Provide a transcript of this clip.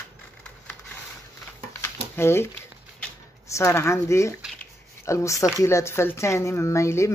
هيك صار عندي المستطيلات فلتانة من ميلة.